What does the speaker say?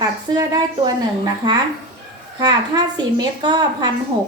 ตัดเสื้อได้ตัวหนึ่งนะคะ ค่ะถ้า4 เมตรก็1,600